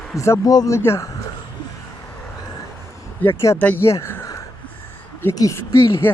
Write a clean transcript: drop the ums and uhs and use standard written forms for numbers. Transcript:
Замовлення, яке дає якісь пільги.